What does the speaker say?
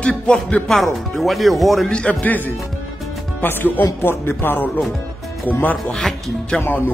Porte-parole ɓe waɗi e hoore l'UFDG, parce que on porte-parole ɗon ko marɗo hakkil jamanu.